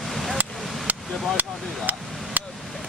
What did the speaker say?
Yeah, but I can't do that.